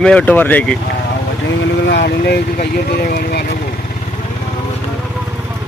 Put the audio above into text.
വിട്ട് പറഞ്ഞേക്ക്. മറ്റേ ഇങ്ങനെ ആളിന്റെ കൈ എടുത്ത് പോകും.